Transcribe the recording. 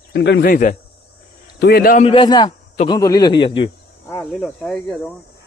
એને ગરમી ઘણી થાય. તું એ 10 મિનિટ બેસ ના તો ઘણું તો લીલો થઈ જશે જોઈ. હા, લીલો થઈ ગયો.